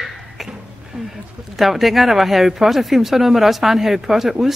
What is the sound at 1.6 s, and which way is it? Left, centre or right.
Speech, centre.